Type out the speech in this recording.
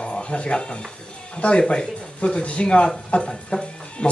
話があったんですけど、方はやっぱり相当自信があったんですか？